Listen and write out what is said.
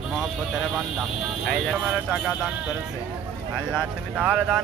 মহব্বতের বান্দা এই টাকা দান করেছে, আল্লাহ তুমি তার দান।